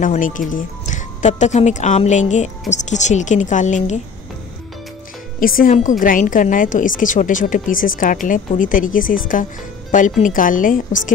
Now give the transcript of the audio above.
होने के लिए। तब तक हम एक आम लेंगे, उसकी छिलके निकाल लेंगे। इसे हमको ग्राइंड करना है तो इसके छोटे छोटे पीसेस काट लें, पूरी तरीके से इसका पल्प निकाल लें। उसके